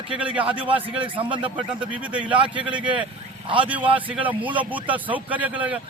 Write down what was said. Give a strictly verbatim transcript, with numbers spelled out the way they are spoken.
ಇಲಾಖೆಗಳಿಗೆ, ಆದಿವಾಸಿಗಳಿಗೆ ಸಂಬಂಧಪಟ್ಟಂತ ವಿವಿಧ ಇಲಾಖೆಗಳಿಗೆ, ಆದಿವಾಸಿಗಳ ಮೂಲಭೂತ ಸೌಕರ್ಯಗಳ.